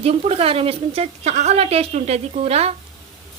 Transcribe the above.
దింపుడు కారం వేసుకుంటే చాలా టేస్ట్ ఉంటుంది కూర.